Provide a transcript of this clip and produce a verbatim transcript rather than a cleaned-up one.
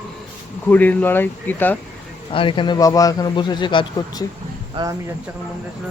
ঘুড়ির লড়াই গীতা। আর এখানে বাবা এখানে বসেছে, কাজ করছে। আর আমি যাচ্ছি এখন মন্দিরে।